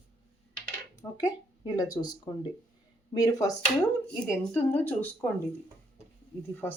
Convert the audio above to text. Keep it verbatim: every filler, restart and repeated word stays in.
Okay, ఇలా చూసుకోండి. మీరు ఫస్ట్ ఇది ఎంత ఉందో చూసుకోండి. ఇది ఇది ఫస్ట్.